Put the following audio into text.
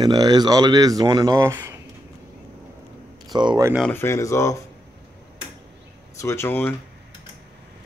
And it's all it is is on and off. So right now the fan is off. Switch on.